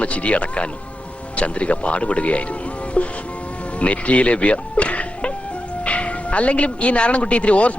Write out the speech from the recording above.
ചിരിയടക്കാൻ ചന്ദ്രിക പാടുപെടുകയായിരുന്നു. നെറ്റിയിലെ അല്ലെങ്കിലും ഈ നാരായണൻകുട്ടി ഇത്തിരി ഓവർ.